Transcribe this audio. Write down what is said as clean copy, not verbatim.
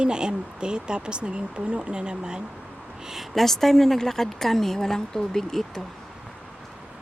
Na empty, tapos naging puno na naman. Last time na naglakad kami, walang tubig ito.